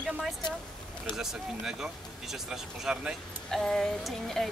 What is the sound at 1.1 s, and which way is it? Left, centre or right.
Speech, centre.